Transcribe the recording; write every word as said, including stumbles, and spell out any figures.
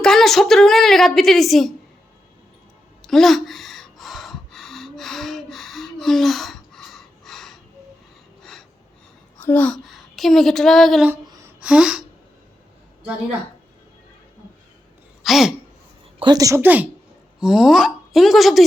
কান্নার শব্দটা শুনে নিলে গাত বিতে দিছি। আল্লাহ আল্লাহ আল্লাহ, কেমনে গেটটা লাগা গেল? হ্যাঁ, জানি না। হ্যাঁ, ঘরে তো শব্দ হয়। ও, এমন করে শব্দ।